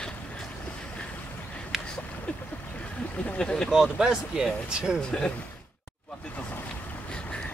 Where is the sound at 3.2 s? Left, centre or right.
Centre.